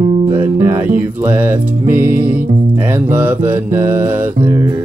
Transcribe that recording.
But now you've left me and love another.